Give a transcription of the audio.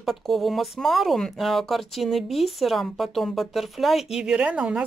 Подкову Масмару, картины бисером, потом Баттерфляй и Верена у нас.